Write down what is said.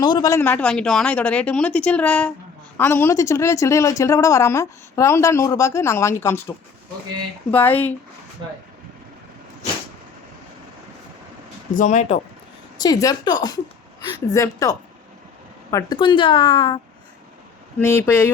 100 ரூபாயில இந்த மேட் வாங்கிட்டோம். ஆனால் இதோட ரேட்டு 300 சில்லற. அந்த 300 சில்லறையில் சில்லறை சில்லறை கூட வராமல் ரவுண்டாக 100 ரூபாய்க்கு நாங்கள் வாங்கி காமிச்சிட்டோம். Okay. Bye. Bye. Zomato, C Zepto, Zepto பட்டு குஞ்சா நீ இப்போ.